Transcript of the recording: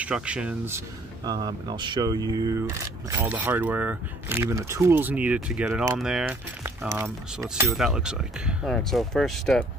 Instructions, and I'll show you all the hardware and even the tools needed to get it on there. So let's see what that looks like. All right, so first step